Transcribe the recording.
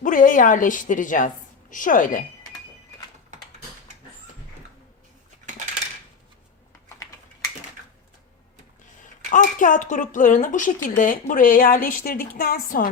Buraya yerleştireceğiz. Şöyle. Alt kağıt gruplarını bu şekilde buraya yerleştirdikten sonra.